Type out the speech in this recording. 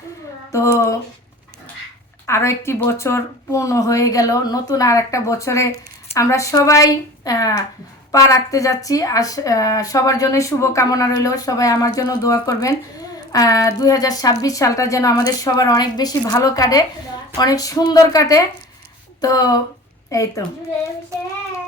তো আরও একটি বছর পূর্ণ হয়ে গেল, নতুন আর একটা বছরে আমরা সবাই পা রাখতে যাচ্ছি। আর সবার জন্য শুভকামনা রইল, সবাই আমার জন্য দোয়া করবেন। 2026 সালটা যেন আমাদের সবার অনেক বেশি ভালো কাটে, অনেক সুন্দর কাটে। তো এই তো।